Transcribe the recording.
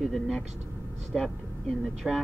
To the next step in the track.